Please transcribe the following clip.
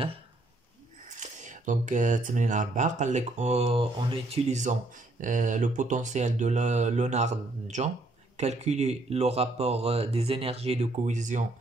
Donc التمرين 4 قال لك en utilisant le potentiel de Lennard-Jones, calculer le rapport des énergies de cohésion.